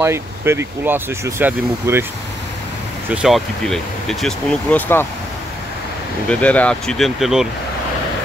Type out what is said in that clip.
Mai periculoasă șosea din București, șoseaua Chitilei. De ce spun lucrul ăsta? În vederea accidentelor.